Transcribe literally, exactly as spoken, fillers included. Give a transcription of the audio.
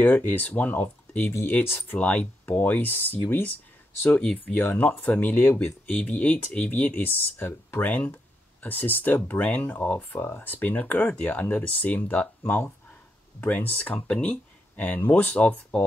Here is one of A V eight's Flyboy series. So if you're not familiar with A V eight, A V eight is a brand, a sister brand of uh, Spinnaker. They are under the same Dartmouth Brands company, and most of